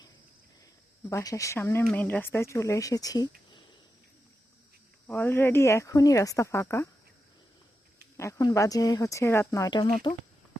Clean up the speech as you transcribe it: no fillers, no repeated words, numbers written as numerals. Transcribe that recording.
বাসার সামনে মেইন রাস্তায় চলে এসেছি। অলরেডি এখনই রাস্তা ফাঁকা। এখন বাজে হচ্ছে রাত 9টার মতো।